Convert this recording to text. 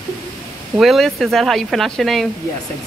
Willis, is that how you pronounce your name? Yes, exactly.